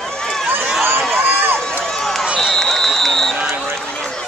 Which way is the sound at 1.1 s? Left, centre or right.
Right.